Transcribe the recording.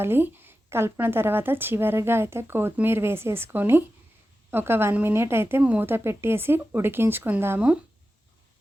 కలుపుకున్న తర్వాత చివరిగా అయితే కొత్తిమీర వేసేసుకొని ఒక 1 మినిట్ అయితే మూత పెట్టేసి ఉడికించుకుందాము.